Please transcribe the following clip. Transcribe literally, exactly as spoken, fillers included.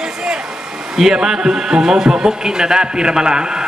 Iya matu ku mau pamukki nadapi ramalang.